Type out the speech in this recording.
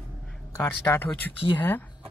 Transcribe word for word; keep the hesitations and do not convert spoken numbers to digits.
Car start हो चुकी है।